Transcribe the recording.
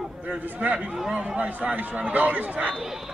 There's a snap. He's around the right side. He's trying to go. He's tackled.